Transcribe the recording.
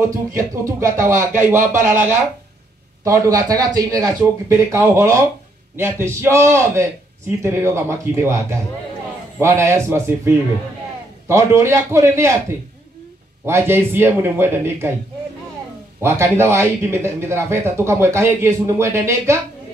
Ũtungata wa Ngai wambararaga tondũ gatagatĩ-inĩ gacũmbĩrĩ ka ũhoro nĩ atĩ ciothe citĩrĩre ũthamaki-inĩ wa Ngai. Bwana Yesu asifiwe. Tondũ ũrĩa kũrĩ nĩ atĩ wa JCM nĩ mwende nĩ Ngai, wa kanitha wa Indi mĩtharaba ĩtatũ kamwe kahĩngĩcu nĩ mwende nĩ Ngai.